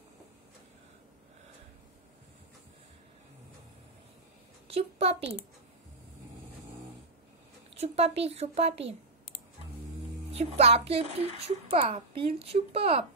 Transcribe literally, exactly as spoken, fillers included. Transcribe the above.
Чупапи. Чупапи, чупапи. Чупапи, чупапи, чупапи.